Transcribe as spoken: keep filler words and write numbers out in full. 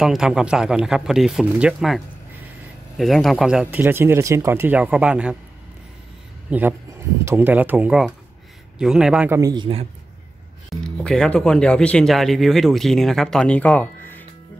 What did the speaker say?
ต้องทำความสะอาดก่อนนะครับ พอดีฝุ่นมันเยอะมาก เดี๋ยวจะต้องทำความสะอาดทีละชิ้นทีละชิ้นก่อนที่จะเอาเข้าบ้านนะครับ นี่ครับ ถุงแต่ละถุงก็อยู่ข้างในบ้านก็มีอีกนะครับ โอเคครับทุกคนเดี๋ยวพี่ชินจะรีวิวให้ดูอีกทีนึงนะครับ ตอนนี้ก็